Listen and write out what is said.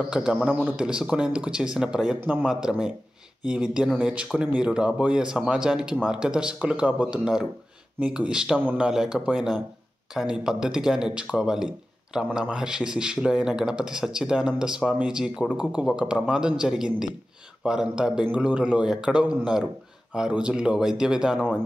యొక్క గమనమును తెలుసుకునేందుకు చేసిన ప్రయత్నం మాత్రమే. ఈ విద్యను నేర్చుకుని మీరు రాబోయే సమాజానికి మార్గదర్శకులు కాబోతున్నారు. మీకు ఇష్టం ఉన్నా లేకపోయినా కానీ పద్ధతిగా నేర్చుకోవాలి. రమణ మహర్షి శిష్యులు అయిన గణపతి సచ్చిదానంద స్వామీజీ కొడుకుకు ఒక ప్రమాదం జరిగింది. వారంతా బెంగుళూరులో ఎక్కడో ఉన్నారు. ఆ రోజుల్లో వైద్య విధానం.